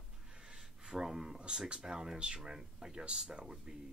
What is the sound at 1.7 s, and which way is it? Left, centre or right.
Speech, centre.